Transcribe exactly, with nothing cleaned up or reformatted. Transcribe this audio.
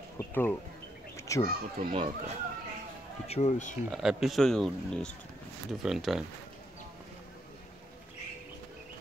Photo, picture. Photo mark. Picture is I picture you this different time.